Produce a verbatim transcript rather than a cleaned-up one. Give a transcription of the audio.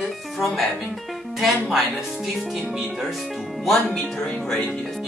From having ten minus fifteen meters to one meter in radius.